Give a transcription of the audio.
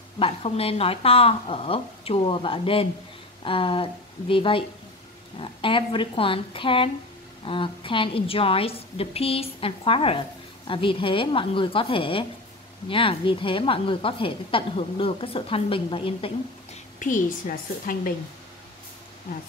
Bạn không nên nói to ở chùa và ở đền. Vì vậy, everyone can enjoy the peace and quiet. Vì thế mọi người có thể nha, vì thế mọi người có thể tận hưởng được cái sự thanh bình và yên tĩnh. Peace là sự thanh bình.